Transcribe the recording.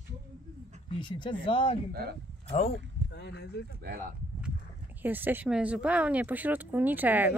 Jesteśmy zupełnie pośrodku niczego.